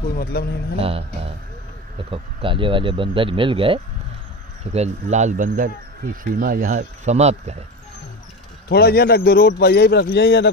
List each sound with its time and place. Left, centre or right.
0.0 s a man's voice: left
0.7 s speech: right
8.6 s a man's voice: left